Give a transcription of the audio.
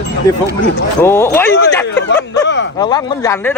โอ้ยมันยัน ระวังมันยันได้